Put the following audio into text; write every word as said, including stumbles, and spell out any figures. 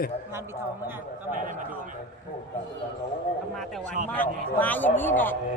งานปิดทองนะก็มา มาดู มาแต่วัน มามาอย่างนี้แหละ